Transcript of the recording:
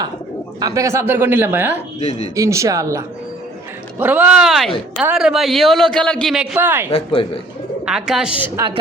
আপনার কাছে আবদার করে নিলাম ভাই, হ্যাঁ? জি জি। ইনশাআল্লাহ। বড় ভাই, আরে ভাই, ইয়েলো কালার কি ম্যাগপাই? ম্যাগপাই ভাই। আকাশ।